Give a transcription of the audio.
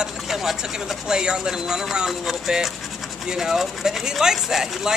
Out of the kennel. I took him in the play yard, let him run around a little bit, you know. But he likes that. He likes.